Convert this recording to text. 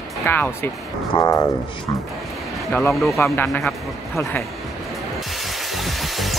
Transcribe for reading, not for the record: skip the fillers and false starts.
90 เดี๋ยวลองดูความดันนะครับเท่าไหร่